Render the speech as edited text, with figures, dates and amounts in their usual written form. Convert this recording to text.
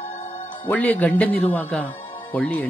ಒಳ್ಳೆಯ ಗಂಡನಿರುವಾಗ ಒಳ್ಳೆಯ.